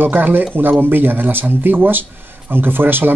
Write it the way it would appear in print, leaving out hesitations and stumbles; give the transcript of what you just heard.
Colocarle una bombilla de las antiguas, aunque fuera solamente.